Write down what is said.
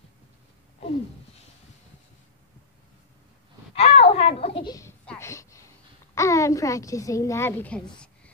Oh, how do I? Sorry. I'm practicing that because